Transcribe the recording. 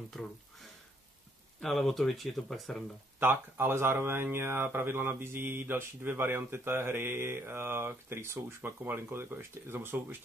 Kontrolu. Ale o to větší je to pak sranda. Tak, ale zároveň pravidla nabízí další dvě varianty té hry, které jsou už jako malinko, jako ještě, jsou ještě.